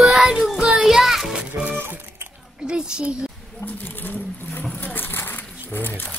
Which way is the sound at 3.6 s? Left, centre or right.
Left.